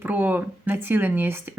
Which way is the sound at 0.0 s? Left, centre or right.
Right.